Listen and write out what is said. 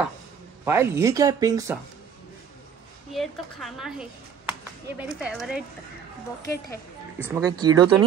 पायल ये क्या है पिंक सा? ये तो खाना है, ये मेरी फेवरेट बकेट है। इसमें कोई कीड़ो तो नहीं?